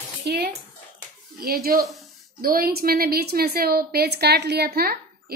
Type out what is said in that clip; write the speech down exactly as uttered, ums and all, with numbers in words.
देखिए ये जो दो इंच मैंने बीच में से वो पेज काट लिया था।